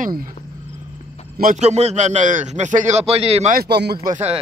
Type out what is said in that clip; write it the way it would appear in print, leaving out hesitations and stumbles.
Moi, en tout cas, moi, je me salirai pas les mains, c'est pas moi qui va.